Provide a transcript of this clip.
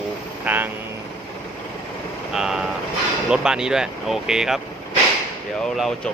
ทาง รถบ้านนี้ด้วย โอเคครับ เดี๋ยวเราจบ